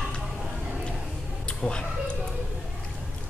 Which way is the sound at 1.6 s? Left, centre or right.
Centre.